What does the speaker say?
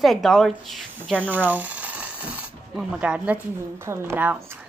Said Dollar General. Oh my god, nothing's even coming out.